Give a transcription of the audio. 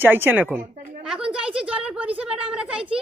চাইছেন এখন? এখন চাইছি জলের পরিষেবাটা আমরা চাইছি।